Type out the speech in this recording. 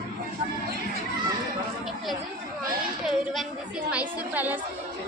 A pleasant good morning to everyone. This is Mysore Palace.